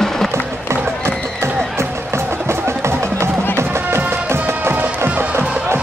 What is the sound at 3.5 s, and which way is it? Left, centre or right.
Music, right.